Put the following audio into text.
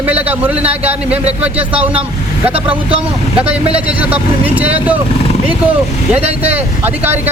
ఎమ్మెల్యేగా మురళీ నాయక్ గారిని మేము రిక్వెస్ట్ చేస్తూ ఉన్నాం. గత ప్రభుత్వం, గత ఎమ్మెల్యే చేసిన తప్పును మీరు చేయొద్దు. మీకు ఏదైతే అధికారిక